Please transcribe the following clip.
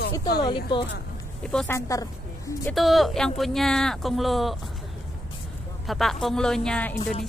Itu loh Lippo Center. Itu yang punya Konglo, Bapak Konglonya Indonesia.